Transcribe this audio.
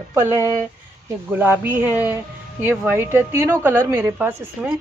Purple है, ये गुलाबी है, ये वाइट है, तीनों कलर मेरे पास इसमें।